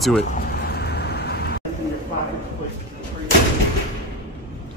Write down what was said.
Do it.